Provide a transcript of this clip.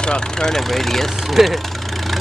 Truck turning radius.